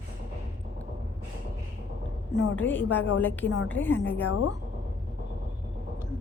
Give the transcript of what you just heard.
ನೋಡಿರಿ, ಇವಾಗ ಅವಲಕ್ಕಿ ನೋಡಿರಿ ಹೆಂಗಾಗ್ಯಾವು.